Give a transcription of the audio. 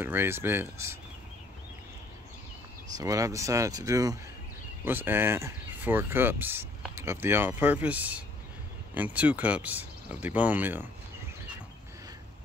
Raised beds. So what I've decided to do was add 4 cups of the all-purpose and 2 cups of the bone meal.